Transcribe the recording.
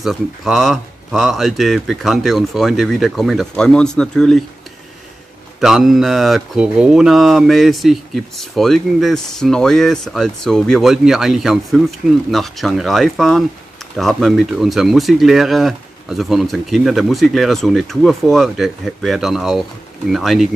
Dass ein paar alte Bekannte und Freunde wiederkommen, da freuen wir uns natürlich. Dann Corona-mäßig gibt es Folgendes Neues. Also wir wollten ja eigentlich am 5. nach Chiang Rai fahren. Da hat man mit unserem Musiklehrer, also von unseren Kindern, der Musiklehrer, so eine Tour vor. Der wäre dann auch in einigen